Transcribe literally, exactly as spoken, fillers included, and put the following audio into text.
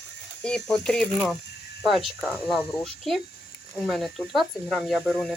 І потрібно пачка лаврушки. У мене тут двадцять грам, я беру не.